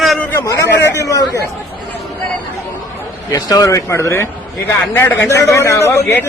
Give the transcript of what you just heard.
ಇವ್ರಿಗೆ ಮನೆ ಮರ್ಯಾದೆ ಇಲ್ವಾ ಇವ್ರಿಗೆ? ಎಷ್ಟು ಅವರ್ ವೇಟ್ ಮಾಡಿದ್ರಿ? ಈಗ 12 ಗಂಟೆಗೆ ನಾವು ಗೇಟ್.